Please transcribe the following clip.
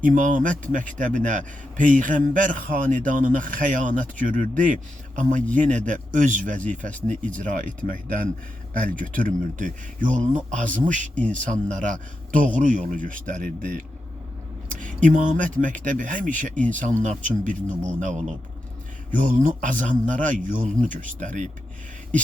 İmamət məktəbinə, Peyğəmbər xanedanına xəyanət görürdü, amma yenə də öz vəzifəsini icra etməkdən əl götürmürdü. Yolunu azmış insanlara doğru yolu göstərirdi. İmamət məktəbi həmişə insanlar üçün bir nümunə olub. Yolunu azanlara yolunu göstərib.